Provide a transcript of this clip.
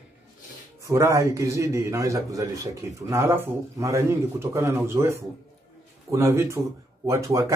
Furaha ikizidi inaweza kuzalisha kitu. Na halafu mara nyingi kutokana na uzoefu, kuna vitu watu wa